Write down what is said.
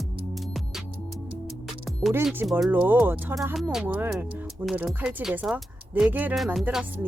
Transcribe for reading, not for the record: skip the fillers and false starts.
오렌지 멀로 철화 한 몸을 오늘은 칼질해서 4개를 만들었습니다.